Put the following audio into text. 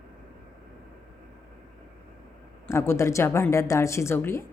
अगोदर ज्या भांड्यात डाळ शिजवली.